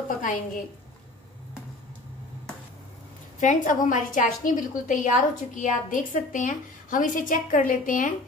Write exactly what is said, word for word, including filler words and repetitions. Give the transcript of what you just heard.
पकाएंगे। फ्रेंड्स, अब हमारी चाशनी बिल्कुल तैयार हो चुकी है, आप देख सकते हैं। हम इसे चेक कर लेते हैं।